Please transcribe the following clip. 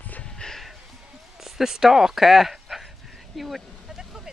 It's the stalker. You would.